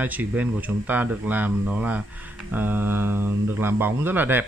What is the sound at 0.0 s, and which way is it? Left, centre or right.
Speech, centre.